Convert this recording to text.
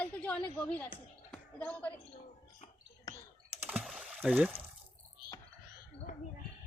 যে অনেক গভীর আছে, এরকম করে। এই যে। গভীর আছে।